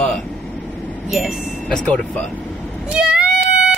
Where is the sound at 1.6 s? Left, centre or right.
Left.